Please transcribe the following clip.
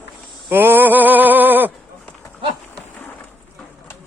Oo.